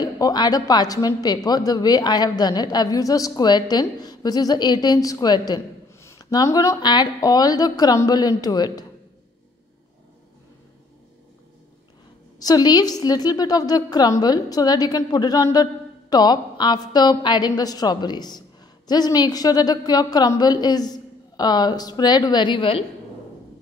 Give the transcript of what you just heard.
Or add a parchment paper the way I have done it. I've used a square tin, which is a 8-inch square tin. Now I'm going to add all the crumble into it. So leave little bit of the crumble so that you can put it on the top after adding the strawberries. Just make sure that your crumble is spread very well.